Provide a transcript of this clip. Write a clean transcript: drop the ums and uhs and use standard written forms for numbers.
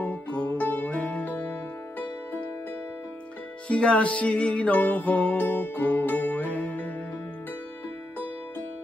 向へ、東の方向へ。